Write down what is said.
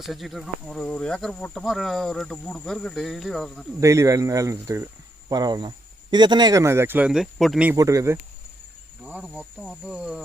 செஞ்சுட்டு இருக்கணும். ஒரு ஒரு ஏக்கர் போட்டோமா 2-3 பேருக்கு டெய்லி வேலை இருந்துட்டு. டெய்லி வேலை வேலை இருந்துட்டு இருக்குது. பரவாயில்லண்ணா. இது எத்தனை ஏக்கர்ண்ணா இது ஆக்சுவலாக வந்து போட்டு நீங்கள் போட்டிருக்கிறது? நான் மொத்தம் வந்து